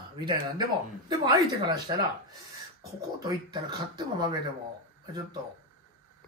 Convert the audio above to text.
みたいなんでも、でも相手からしたら、ここといったら勝っても負けてもちょっと。